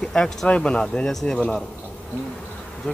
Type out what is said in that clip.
Extra ही बना दें जैसे ये बना रखा है। जो।